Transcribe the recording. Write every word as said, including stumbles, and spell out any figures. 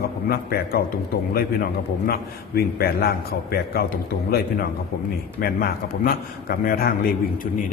ครับผมเนาะแปดเก้าตรงๆเลยพี่น้องครับผมเนาะวิ่งแปดล่างเข้าแปดเก้าตรงๆเลยพี่น้องครับผมนี่แม่นมากครับผมเนาะกับแนวทางเลขวิ่งชุดนี้